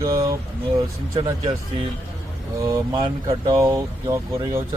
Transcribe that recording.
सिंचनाचे असतील, माण खटाव किंवा कोरेगावच्या.